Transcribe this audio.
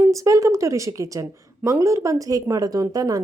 Welcome to Rishi Kitchen. Mangaluru buns ಹೇಗೆ ಮಾಡೋದು ಅಂತ ನಾನು.